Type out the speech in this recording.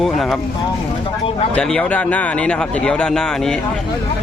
นะครับ จะเลี้ยวด้านหน้านี้นะครับ จะเลี้ยวด้านหน้านี้